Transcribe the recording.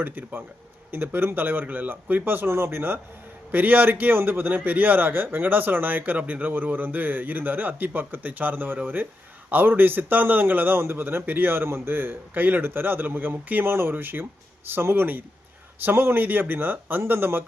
ஏற்படுத்தியிருப்பாங்க இந்த பெரும் தலைவர்கள் எல்லாம். குறிப்பாக சொல்லணும் அப்படின்னா பெரியாருக்கே வந்து பார்த்தீங்கன்னா பெரியாராக வெங்கடாசல நாயக்கர் அப்படின்ற ஒருவர் வந்து இருந்தார். அத்திப்பாக்கத்தை சார்ந்தவர் அவர். அவருடைய சித்தாந்தங்களை தான் வந்து பார்த்தீங்கன்னா பெரியாரும் வந்து கையில் எடுத்தார். அதில் மிக முக்கியமான ஒரு விஷயம் சமூக நீதி. சமூக நீதி அப்படின்னா அந்தந்த